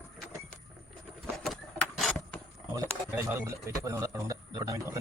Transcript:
അതുപോലെ.